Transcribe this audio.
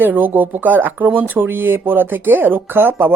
রোগ ও পোকার আক্রমণ ছড়িয়ে পড়া থেকে রক্ষা পাওয়া।